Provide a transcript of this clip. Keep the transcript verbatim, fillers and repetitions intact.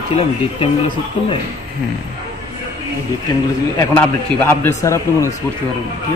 ছিলাম date টাইমগুলো set করলে, হুম, এই ডেট টাইমগুলো এখন আপডেট কি, আপডেট ছাড়া আপনি কোনো কিছু করতে পারবেন না, ঠিক।